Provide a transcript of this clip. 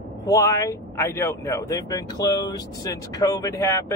Why? I don't know. They've been closed since COVID happened.